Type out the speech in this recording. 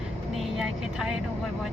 นี่ยายเคยถ่ายให้ดูบ่อยๆ